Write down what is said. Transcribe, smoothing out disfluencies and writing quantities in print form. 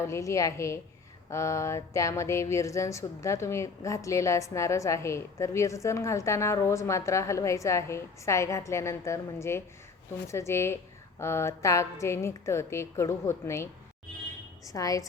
लावलेली आहे. त्यामध्ये विरजणसुद्धा तुम्ही घातलेलं असणारच आहे. तर विरजण घालताना रोज मात्र हलवायचं आहे. साय घातल्यानंतर म्हणजे तुमचं जे ताक जे निघतं ते कडू होत नाही. साय.